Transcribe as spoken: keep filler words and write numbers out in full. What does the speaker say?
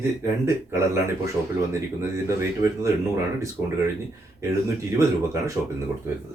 ഇത് രണ്ട് കളറിലാണ് ഇപ്പോൾ ഷോപ്പിൽ വന്നിരിക്കുന്നത്. ഇതിന്റെ റേറ്റ് വരുന്നത് എണ്ണൂറാണ്. ഡിസ്കൗണ്ട് കഴിഞ്ഞ് എഴുന്നൂറ്റി ഇരുപത് രൂപക്കാണ് ഷോപ്പിൽ നിന്ന് കൊടുത്തു വരുന്നത്.